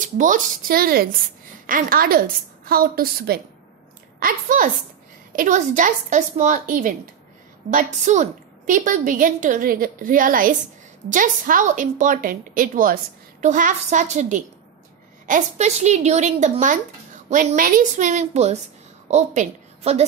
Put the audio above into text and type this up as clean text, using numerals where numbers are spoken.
Both children and adults how to swim. At first, it was just a small event, but soon people began to realize just how important it was to have such a day, especially during the month when many swimming pools opened for the